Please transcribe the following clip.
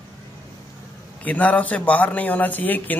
किनारों से बाहर नहीं होना चाहिए।